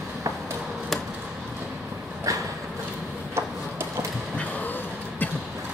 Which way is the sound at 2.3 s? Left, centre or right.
Right.